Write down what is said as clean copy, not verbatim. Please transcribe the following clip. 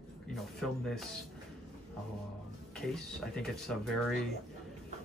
Film this case. I think it's a very